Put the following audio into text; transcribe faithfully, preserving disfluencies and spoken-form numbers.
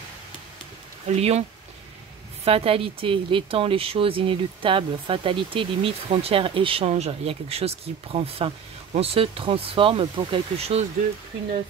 Lion. Fatalité, les temps, les choses inéluctables, fatalité, limite, frontières, échange. Il y a quelque chose qui prend fin. On se transforme pour quelque chose de plus neuf.